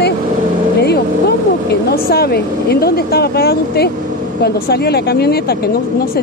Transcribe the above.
Le digo, ¿cómo que no sabe? ¿En dónde estaba parado usted cuando salió la camioneta que no se